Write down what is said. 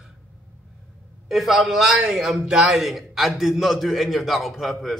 If I'm lying, I'm dying. I did not do any of that on purpose.